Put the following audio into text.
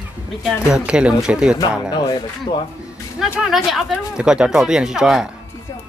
Thì khe là một sẽ tiêu ta là. Thì có cháu trâu tôi chỉ cho à.